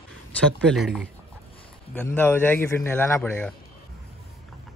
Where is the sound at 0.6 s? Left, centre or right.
Centre.